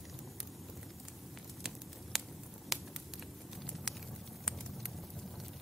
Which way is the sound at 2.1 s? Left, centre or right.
Centre.